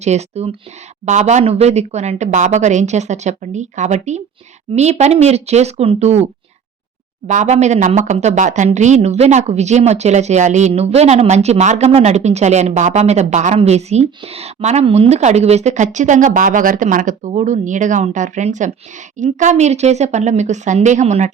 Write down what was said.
చేస్తూ బాబా నువ్వే దిక్కు అని అంటే బాబా గారు ఏం చేస్తారు చెప్పండి? కాబట్టి మీ పని మీరు చేసుకుంటూ బాబా మీద నమ్మకంతో తండ్రి నువ్వే నాకు విజయం వచ్చేలా చేయాలి, నువ్వే నన్ను మంచి మార్గంలో నడిపించాలి అని బాబా మీద భారం వేసి మనం ముందుకు అడుగు వేస్తే ఖచ్చితంగా బాబా గారితో మనకు తోడు నీడగా ఉంటారు ఫ్రెండ్స్. ఇంకా మీరు చేసే పనిలో మీకు సందేహం ఉన్నట్లు.